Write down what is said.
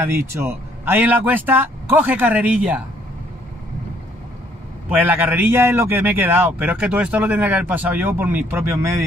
Ha dicho, ahí en la cuesta, coge carrerilla. Pues la carrerilla es lo que me he quedado, pero es que todo esto lo tendría que haber pasado yo por mis propios medios.